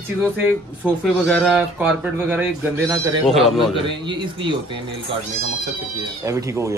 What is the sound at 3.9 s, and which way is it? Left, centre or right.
Speech, centre.